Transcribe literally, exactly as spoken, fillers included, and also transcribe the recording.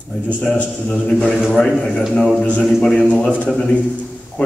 I just asked, does anybody on the right? I got no. Does anybody on the left have any